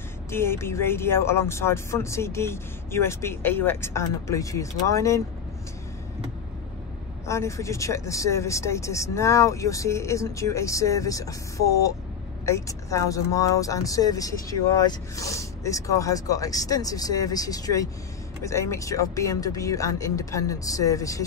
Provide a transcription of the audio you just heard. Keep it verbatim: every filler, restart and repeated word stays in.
D A B radio alongside front C D, U S B, A U X and Bluetooth lining. And if we just check the service status now, you'll see it isn't due a service for eight thousand miles, and service history wise, this car has got extensive service history with a mixture of B M W and independent service history.